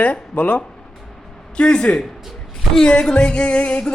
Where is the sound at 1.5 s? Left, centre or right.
Left.